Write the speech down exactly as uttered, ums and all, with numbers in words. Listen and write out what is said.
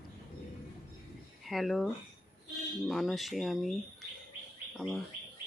Hello মানসী, আমি আমার।